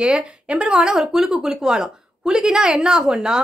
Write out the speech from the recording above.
எம்பெருமான ஒரு குலுக்கு குலுக்குவாளாம். குலுக்கினா என்ன ஆகும்னா